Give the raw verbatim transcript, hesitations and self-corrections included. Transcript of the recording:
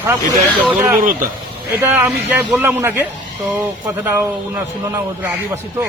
এটা একটা বর্বরতা। এটা আমি যাই বললাম ওনাকে, তো কথাটা ওনার শুনো না, ওদের আদিবাসী তো।